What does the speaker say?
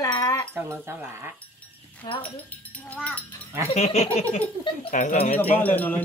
ช่องน้องสาวหลา แล้วดู ขายส่งไม่จริง ก็พอเลยเนาะ.